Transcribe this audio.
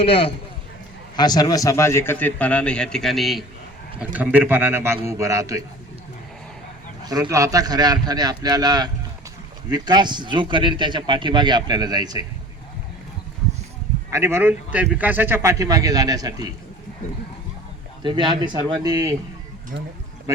हा सर्व समाज एकत्रितपणाने या ठिकाणी खंबीरपणानं मागं उभं राहतोय. परंतु आता खऱ्या अर्थाने आपल्याला विकास जो करेल त्याच्या पाठीमागे आपल्याला जायचंय आणि म्हणून त्या विकासाच्या पाठीमागे जाण्यासाठी तुम्ही आम्ही सर्वांनी.